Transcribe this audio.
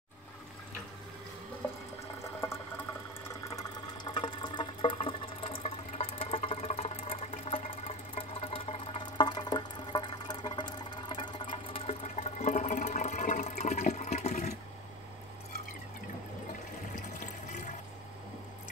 (no speech)